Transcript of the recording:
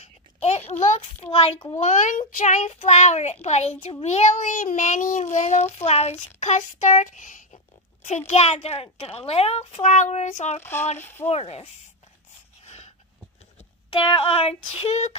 It looks like one giant flower, but it's really many little flowers clustered together. The little flowers are called forests. There are two